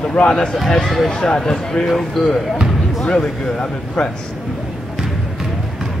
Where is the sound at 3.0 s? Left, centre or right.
Left.